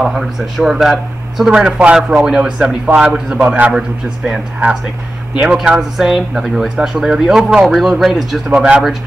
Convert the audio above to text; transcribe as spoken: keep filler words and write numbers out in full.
one hundred percent sure of that. So the rate of fire, for all we know, is seventy-five, which is above average, which is fantastic. The ammo count is the same, nothing really special there. The overall reload rate is just above average.